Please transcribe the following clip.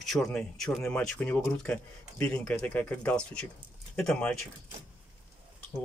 Черный, черный мальчик. У него грудка беленькая такая, как галстучек. Это мальчик.